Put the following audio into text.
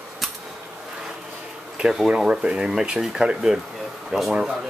Careful we don't rip it. And make sure you cut it good. Yeah. Don't want to.